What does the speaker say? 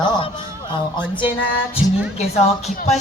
언제나 주님께서 기뻐하시.